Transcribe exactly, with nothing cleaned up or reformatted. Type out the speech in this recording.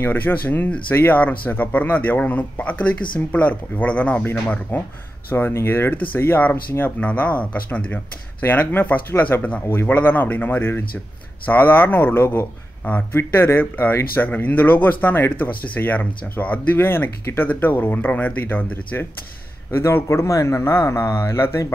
நீங்கள் ஒரு விஷயம் செஞ்சு செய்ய ஆரம்பிச்சதுக்கப்புறம் தான் அது எவ்வளோ நுணு பார்க்குறதுக்கு சிம்பிளாக இருக்கும், இவ்வளோ தானே அப்படிங்கிற மாதிரி இருக்கும். ஸோ நீங்கள் இதை எடுத்து செய்ய ஆரம்பிச்சிங்க அப்படின்னா தான் கஷ்டம் தெரியும். ஸோ எனக்குமே ஃபஸ்ட் கிளாஸ் அப்படி தான், ஓ இவ்வளோ தானே அப்படிங்கிற மாதிரி இருந்துச்சு. சாதாரண ஒரு லோகோ, ட்விட்டரு, இன்ஸ்டாகிராம், இந்த லோகோஸ் தான் நான் எடுத்து ஃபஸ்ட்டு செய்ய ஆரம்பித்தேன். ஸோ அதுவே எனக்கு கிட்டத்தட்ட ஒரு ஒன்றரை மணி நேரத்துக்கிட்ட வந்துருச்சு. இது ஒரு கொடுமை என்னென்னா, நான் எல்லாத்தையும்.